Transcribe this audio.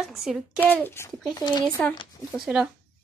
C'est lequel tes préférés dessins entre ceux-là?